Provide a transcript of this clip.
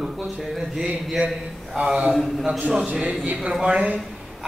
લોકો છે અને જે ઇન્ડિયાની આ નકશો છે એ પ્રમાણે.